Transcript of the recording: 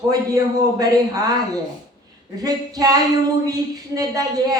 Господь його оберігає, життя йому вічне дає.